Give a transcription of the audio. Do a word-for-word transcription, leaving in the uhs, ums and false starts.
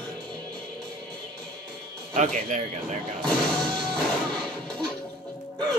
Okay, there we go, there we go.